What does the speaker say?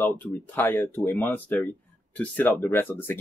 Allowed to retire to a monastery to sit out the rest of the